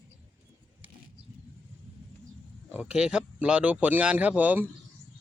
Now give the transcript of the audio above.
โอเคครับ รอดูผลงานครับผม